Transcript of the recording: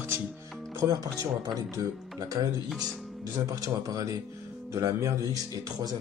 Première partie, on va parler de la carrière de X. Deuxième partie, on va parler de la mère de X. Et troisième